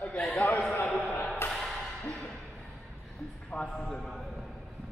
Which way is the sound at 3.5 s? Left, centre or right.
Centre.